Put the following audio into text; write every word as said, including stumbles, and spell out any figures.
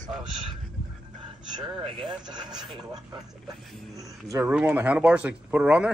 Oh, sure, I guess. If that's what you want. Is there room on the handlebars to put her on there?